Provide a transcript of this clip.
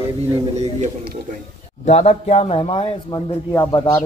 ये भी नहीं मिलेगी अपन को कहीं। दादा क्या महिमा है इस मंदिर की, आप बता रहे?